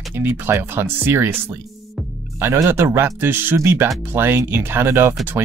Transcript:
In the playoff hunt seriously. I know that the Raptors should be back playing in Canada for